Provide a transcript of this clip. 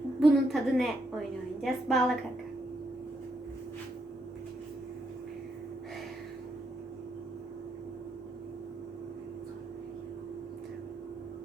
Bunun tadı ne oyunu oynayacağız. Bağla kanka.